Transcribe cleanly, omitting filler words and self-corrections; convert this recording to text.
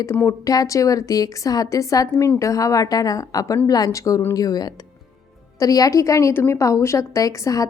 मोठ्या आचेवरती एक 6 ते 7 मिनटं हा वाटाणा आपण ब्लांच करून घेऊयात. तर या ठिकाणी तुम्ही पाहू शकता, एक 6